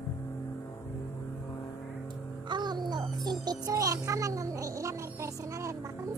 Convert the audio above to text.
Aw, ngem no sin picture yan kaman, ngem no iilam ay personal yan baken